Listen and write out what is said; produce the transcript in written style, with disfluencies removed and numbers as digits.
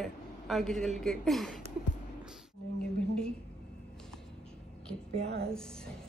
आगे चल के। बनाएंगे भिंडी के प्याज।